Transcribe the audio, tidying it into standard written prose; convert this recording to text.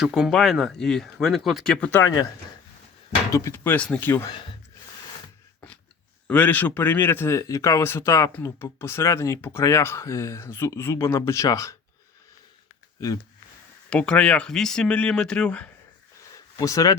Комбайна, і виникло таке питання до підписників. Вирішив переміряти, яка висота, ну, посередині і по краях зуба на бичах. По краях 8 мм, посередині.